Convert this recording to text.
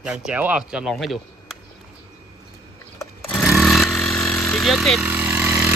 อย่างแจ๋วเอาจะลองให้ดู ทีเดียวติด